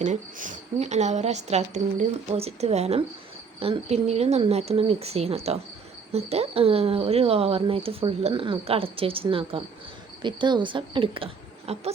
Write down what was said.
ഇനി അലോവേറ എക്സ്ട്രാക്റ്റും കൂടി ഒഴിച്ചിട്ട് വേണം പിന്നീട് നന്നായിട്ടൊന്ന് മിക്സ് ചെയ്യണം കേട്ടോ. എന്നിട്ട് ഒരു ഓവർനൈറ്റ് ഫുള്ള് നമുക്ക് അടച്ച് വെച്ച് നോക്കാം. പിറ്റേ ദിവസം എടുക്കുക. അപ്പോൾ.